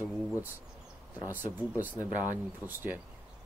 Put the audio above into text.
Která se vůbec nebrání prostě.